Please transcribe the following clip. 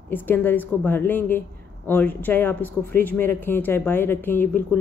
इसके अंदर इसको भर लेंगे और चाहे आप इसको फ्रिज में रखें चाहे बाहर रखें, ये बिल्कुल।